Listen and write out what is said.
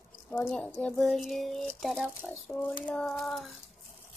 Banyak saya beli, tak dapat solar.